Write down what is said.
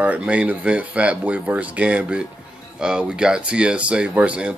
All right, main event, Fatboi versus Gambit. We got TSA versus